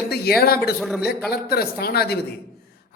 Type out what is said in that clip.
ஏழாம் வீடு சொல்கிறோம் இல்லையா, கலத்திர ஸ்தானாதிபதி.